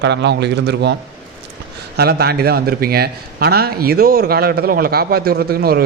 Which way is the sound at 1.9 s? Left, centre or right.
Right.